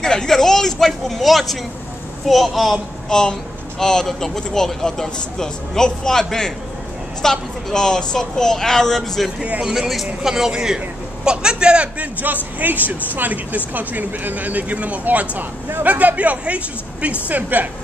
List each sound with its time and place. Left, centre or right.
0.0 s a woman's voice: centre
3.1 s a woman's voice: centre
9.4 s speech: right
9.8 s a woman's voice: centre; by 17.6 s right